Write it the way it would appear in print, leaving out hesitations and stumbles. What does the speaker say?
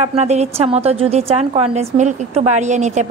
আপনাদের ইচ্ছা মতো যদি চান কনডেন্স মিল্ক একটু বাড়িয়ে নিতে।